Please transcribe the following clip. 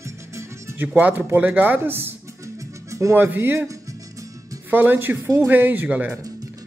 De 4 polegadas, uma via, falante full range, galera.